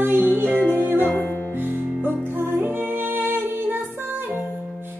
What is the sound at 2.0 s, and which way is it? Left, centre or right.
Music, right.